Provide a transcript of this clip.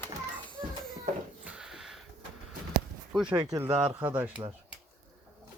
Bu şekilde arkadaşlar.